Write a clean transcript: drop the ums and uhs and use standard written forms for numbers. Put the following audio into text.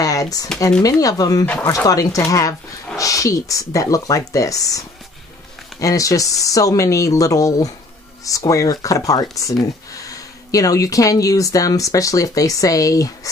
Pads, and many of them are starting to have sheets that look like this, and it's just so many little square cut aparts, and you know, you can use them, especially if they say